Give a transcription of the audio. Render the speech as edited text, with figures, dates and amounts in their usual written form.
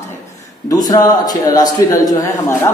है। दूसरा राष्ट्रीय दल जो है हमारा।